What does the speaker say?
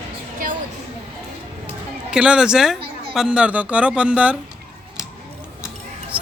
14. કેટલા થશે? 15. તો કરો 15.